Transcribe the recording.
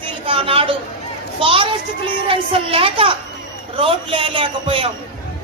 ఆనాడు forest clearance లేక రోడ్లు లేకపోయాం.